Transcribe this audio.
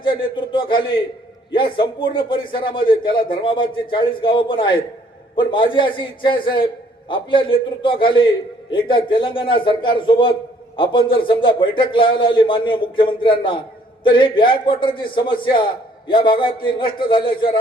नेतृत्वाखाली या संपूर्ण परिसरामध्ये, त्याला धर्माबादचे 40 गावं पण आहेत, पण माझी अशी इच्छा आहे साहेब, आपल्या नेतृत्वाखाली एकदा तेलंगणा सरकारसोबत आपण जर समजा बैठक लावायला आली माननीय मुख्यमंत्र्यांना, तर हे बॅकवॉटरची समस्या या भागातली नष्ट झाल्याशिवाय.